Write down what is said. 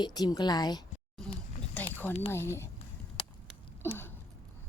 ทิ่มก็หลาย ใต้ขอนไม้นี่